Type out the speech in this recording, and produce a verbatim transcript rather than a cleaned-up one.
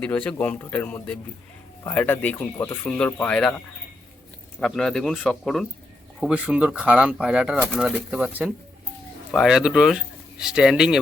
রয়েছে গম ঠোঁটের মধ্যে। পায়রাটা দেখুন কত সুন্দর পায়রা, আপনারা দেখুন, শখ করুন। খুবই সুন্দর খাড়ান পায়রাটার আপনারা দেখতে পাচ্ছেন। পায়রা দুটো স্ট্যান্ডিং।